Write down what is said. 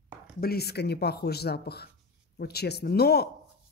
Близко не похож запах, вот честно. Но